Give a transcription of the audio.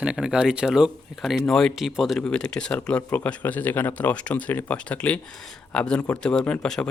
এখানে গাড়ি চালক, এখানে 9টি পদের বিপরীতে একটি সার্কুলার প্রকাশ করেছে, যেখানে আপনারা অষ্টম শ্রেণী পাশ থাকলে আবেদন করতে পারবেন। পাশাপাশি।